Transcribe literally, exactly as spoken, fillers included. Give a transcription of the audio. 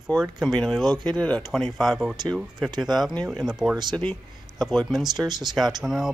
Ford, conveniently located at twenty-five oh two fiftieth Avenue in the border city of Lloydminster, Saskatchewan, Alberta.